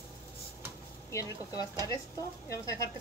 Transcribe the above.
Bien rico que va a estar esto. Y vamos a dejar que